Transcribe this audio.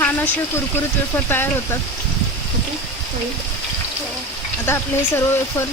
छान असे कुरकुरीत वेफर तयार होतात. आता आपले हे सर्व वेफर.